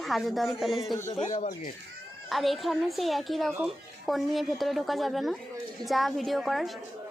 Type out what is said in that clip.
Hazarduari palace দেখতে। আর এখানে সেই একই রকম, ফোন নিয়ে ভেতরে ঢোকা যাবে না, যা ভিডিও করার।